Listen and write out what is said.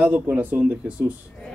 Sagrado Corazón de Jesús.